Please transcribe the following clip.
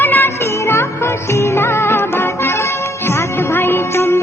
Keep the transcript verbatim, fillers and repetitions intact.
না শিরা শিলাবাদ। সাত ভাই।